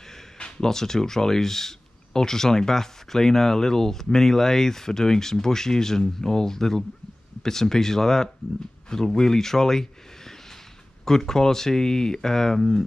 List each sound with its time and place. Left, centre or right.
0.6 s speech: centre